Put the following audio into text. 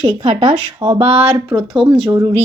শেখাটা সবার প্রথম জরুরি।